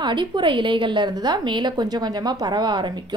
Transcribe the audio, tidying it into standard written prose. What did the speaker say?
அடிப்புற இலைகள்ல இருந்து தான் மேலே கொஞ்சம் கொஞ்சமாக பரவ ஆரம்பிக்கும்.